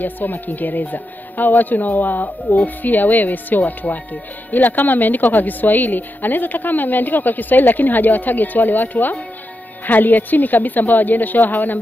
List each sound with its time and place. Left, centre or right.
0.0 s speech: left